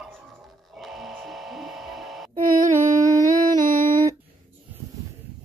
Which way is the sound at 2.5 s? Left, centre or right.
Right.